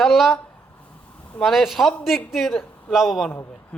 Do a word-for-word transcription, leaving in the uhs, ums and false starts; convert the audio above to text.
ইনশাল্লাহ মানে সব দিক দিয়ে লাভবান হবে।